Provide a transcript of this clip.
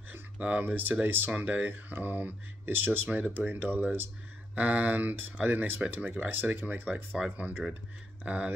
It's today's Sunday. It's just made $1 billion, and I didn't expect to make it. I said it can make like 500, and